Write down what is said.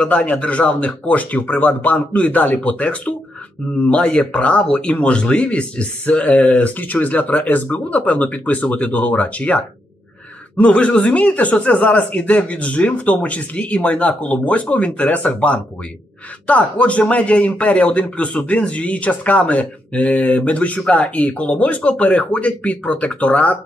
Викрадання державних коштів Приватбанк, ну і далі по тексту, має право і можливість з слідчого ізолятора СБУ, напевно, підписувати договора, чи як? Ну, ви ж розумієте, що це зараз іде віджим, в тому числі і майна Коломойського в інтересах Банкової. Так, отже, медіа імперія 1+1 з її частками Медведчука і Коломойського переходять під протекторат.